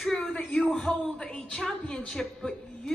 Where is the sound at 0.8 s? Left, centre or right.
Left.